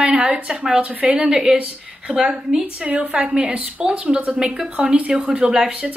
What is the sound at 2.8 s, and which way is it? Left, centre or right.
A woman's voice, right.